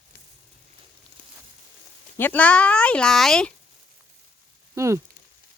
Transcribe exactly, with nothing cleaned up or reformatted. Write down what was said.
เห็ดหลายหลาย อืม